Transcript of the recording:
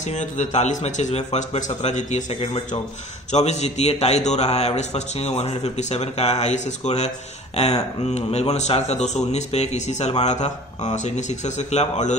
में तो 43 मैचेस हुए, फर्स्ट बैट 17 जीती है, सेकंड बैट 24 जीती है, टाई 2 रहा है। Average first inning 157 का हाईएस्ट स्कोर है मेलबोर्न स्टार्स का 219 पे एक इसी साल मारा था सिडनी सिक्सर्स के खिलाफ, और।